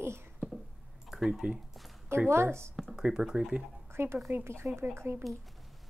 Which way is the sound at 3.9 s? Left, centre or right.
Right.